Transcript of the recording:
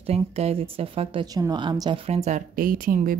Think, guys, it's the fact that, you know, their friends are dating. Maybe.